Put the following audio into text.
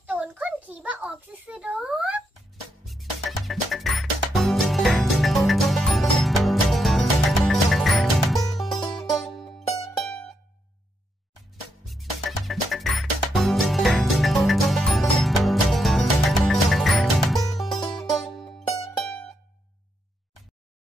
โตนคนขี้บ่ออกซื่อๆ ดอก